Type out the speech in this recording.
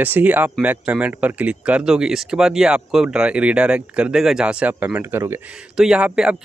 जैसे ही आप make payment पर क्लिक कर दोगे, इसके बाद ये आपको रिडायरेक्ट कर देगा जहाँ से आप पेमेंट करोगे। तो यहाँ पे आप।